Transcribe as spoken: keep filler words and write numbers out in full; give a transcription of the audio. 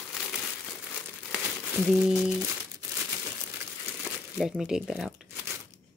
The, let me take that out.